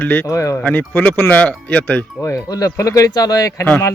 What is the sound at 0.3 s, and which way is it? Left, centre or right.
Speech, left.